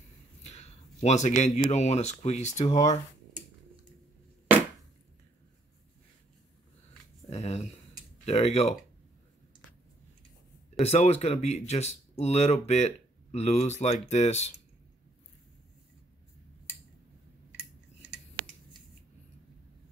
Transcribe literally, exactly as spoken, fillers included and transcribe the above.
Once again, you don't want to squeeze too hard. And there you go. It's always gonna be just a little bit loose like this.